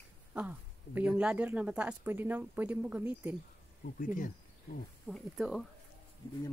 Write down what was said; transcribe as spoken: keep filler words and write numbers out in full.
Ah, o yung ladder na mataas, pwede na, pwede mo gamitin. Oh, pwede yan. Oh, Oh, ito oh. Hindi niya.